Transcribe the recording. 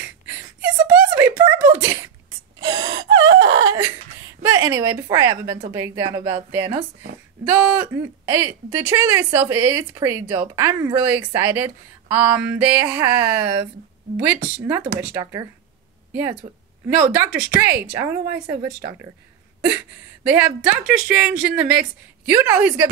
He's supposed to be purple, damn it. But anyway, before I have a mental breakdown about Thanos, though, the trailer itself, it's pretty dope. I'm really excited. They have Witch, not the Witch Doctor. Yeah, it's, no, Doctor Strange. I don't know why I said Witch Doctor. They have Doctor Strange in the mix. You know he's going to